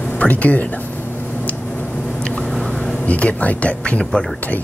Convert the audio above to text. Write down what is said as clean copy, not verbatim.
Pretty good. You get like that peanut butter taste.